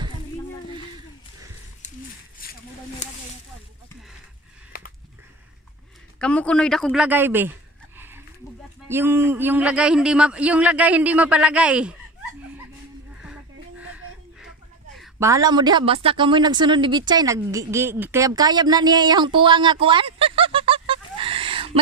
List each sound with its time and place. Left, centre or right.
2.4 s a sound: left
3.0 s snake: left
4.7 s a sound: left
6.1 s speech: centre
8.8 s speech: centre
13.2 s music: centre
15.0 s a woman's voice: centre